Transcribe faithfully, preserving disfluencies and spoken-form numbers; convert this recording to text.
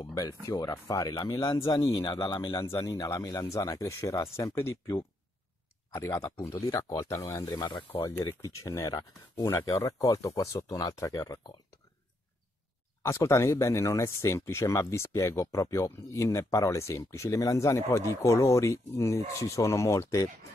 Bel fiore a fare la melanzanina, dalla melanzanina la melanzana crescerà sempre di più. Arrivata appunto di raccolta, noi andremo a raccogliere. Qui ce n'era una che ho raccolto, qua sotto un'altra che ho raccolto. Ascoltatemi bene, non è semplice, ma vi spiego proprio in parole semplici. Le melanzane poi di colori mh, ci sono molte.